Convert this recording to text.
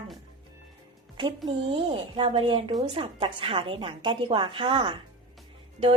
คลิปนี้เรามาเรียนรู้ศัพท์จากฉากในหนังกันดีกว่าค่ะ โดย